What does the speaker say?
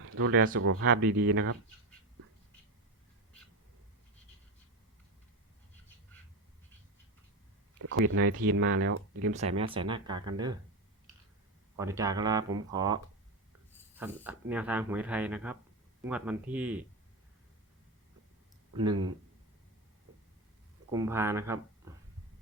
ดูแลสุขภาพดีๆนะครับ โควิด-19 มาแล้วอย่าลืมใส่แมสใส่หน้ากากกันเด้อ ก่อนจะจากลาผมขอ แนวทางหวยไทยนะครับ งวดวันที่ 1 กุมภานะครับ